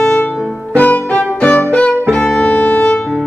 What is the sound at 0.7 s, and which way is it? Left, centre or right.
Music, left.